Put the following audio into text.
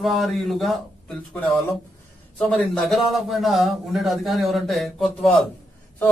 పట్వారీలుగా పిలుచుకునే వాళ్ళం. సో మరి నగరాల పైన ఉండే అధికారి ఎవరంటే కొత్వాల్. సో